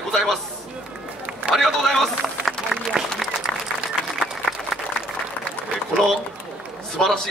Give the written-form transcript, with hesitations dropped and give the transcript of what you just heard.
ございます。ありがとうございます。この素晴らしい。